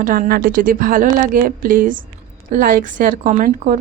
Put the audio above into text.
রান্নাটি যদি ভালো লাগে please like, share, comment করবেন।